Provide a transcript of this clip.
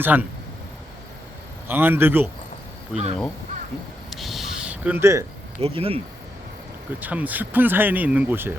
산 광안대교 보이네요. 그런데 여기는 그 참 슬픈 사연이 있는 곳이에요.